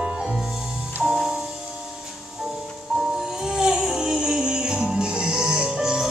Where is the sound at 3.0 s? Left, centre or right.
Centre.